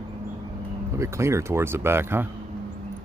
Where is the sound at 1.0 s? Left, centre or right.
Centre.